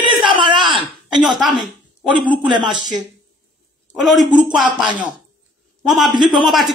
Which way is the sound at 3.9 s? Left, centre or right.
Centre.